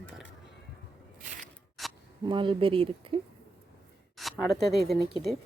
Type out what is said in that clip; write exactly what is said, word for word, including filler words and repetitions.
Mulberry இருக்குது. அடுத்தது இது நிற்கிது.